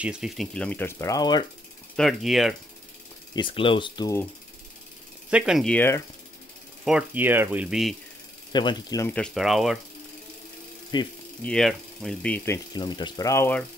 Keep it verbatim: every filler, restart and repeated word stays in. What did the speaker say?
Is fifteen kilometers per hour. Third gear is close to second gear. Fourth gear will be seventy kilometers per hour. Fifth gear will be twenty kilometers per hour.